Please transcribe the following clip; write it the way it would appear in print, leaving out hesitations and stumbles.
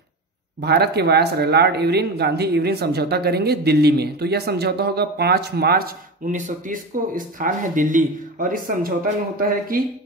भारत के viceroy Lord Irwin Gandhi Irwin समझौता करेंगे दिल्ली में। तो यह समझौता होगा 5 मार्च 1930 को, स्थान है दिल्ली। और इस समझौता में होता है कि